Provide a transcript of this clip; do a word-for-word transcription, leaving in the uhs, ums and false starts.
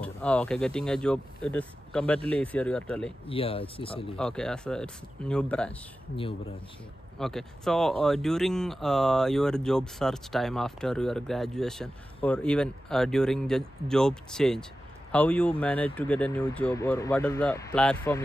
Oh, okay, getting a job, it is comparatively easier, you are telling. Yeah, it's easily. Okay, as a, it's new branch. New branch. Yeah. Okay, so uh, during uh, your job search time after your graduation, or even uh, during the job change, how you manage to get a new job, or what is the platform?